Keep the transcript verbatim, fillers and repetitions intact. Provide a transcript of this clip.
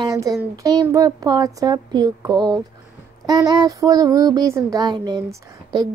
In chamber pots of pure gold. And as for the rubies and diamonds, the